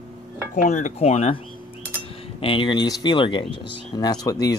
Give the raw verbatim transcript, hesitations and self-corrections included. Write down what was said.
corner to corner, and you're gonna use feeler gauges, and that's what these